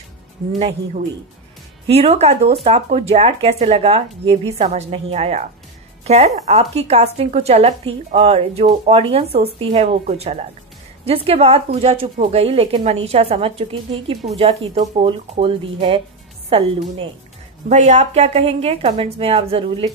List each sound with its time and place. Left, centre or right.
0.6 s a woman's voice: right